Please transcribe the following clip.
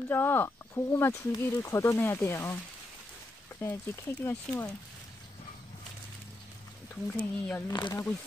먼저 고구마 줄기를 걷어내야 돼요. 그래야지 캐기가 쉬워요. 동생이 열일을 하고 있어요.